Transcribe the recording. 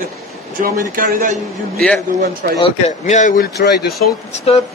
Do you want me to carry that? You be the one trying. Okay, me I will try the salt stuff.